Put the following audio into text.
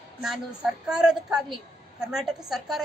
ನಾನು ಸರ್ಕಾರದಕ್ಕಾಗ್ಲಿ, ಕರ್ನಾಟಕ ಸರ್ಕಾರ.